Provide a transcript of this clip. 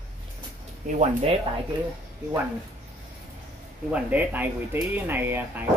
Cái hoành đế tại cái hoành đế tại vị trí này, tại.